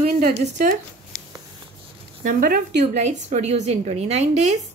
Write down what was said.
In register, number of tube lights produced in 29 days.